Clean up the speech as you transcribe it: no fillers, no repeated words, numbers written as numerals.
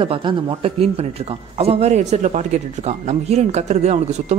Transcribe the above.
பார்த்தா அந்த மொட்டை க்ளீன் பண்ணிட்டு இருக்கான். அவன் வேற ஹெட்செட்ல பாட்டு கேட்டுட்டு இருக்கான். நம்ம ஹீரோயின் கத்துறது அவனுக்கு சுத்தமா.